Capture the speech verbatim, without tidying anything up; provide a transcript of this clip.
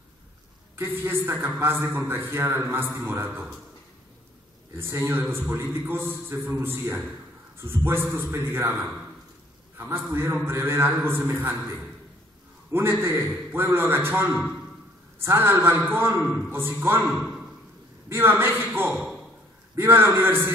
Qué fiesta capaz de contagiar al más timorato. El ceño de los políticos se fruncía, sus puestos peligraban. Jamás pudieron prever algo semejante. Únete, pueblo agachón, sal al balcón, hocicón. ¡Viva México! ¡Viva la universidad!